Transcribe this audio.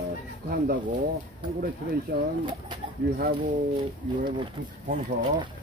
축하한다고. Congratulations, you have a good sponsor.